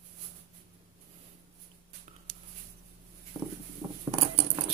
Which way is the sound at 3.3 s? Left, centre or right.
Centre.